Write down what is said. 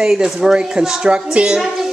That's very constructive.